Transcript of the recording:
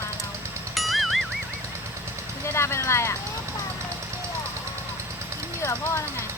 ลาเรา พี่เจดาเป็นอะไรอ่ะ กินเหยื่อพ่อแล้วไง